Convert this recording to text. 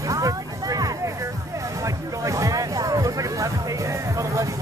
You put a piece of string on your finger, like go like that. It looks like it's levitating. It's called a.